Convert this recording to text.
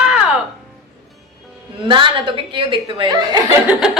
না না, তোকে কেউ দেখতে পায়নি।